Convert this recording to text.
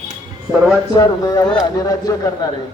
सर्वांच्या हृदयावर अधिराज्य करणारे.